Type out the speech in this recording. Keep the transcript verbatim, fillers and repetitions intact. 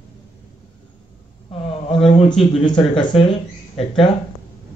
Honourable chief মিনিস্টারের কাছে একটা।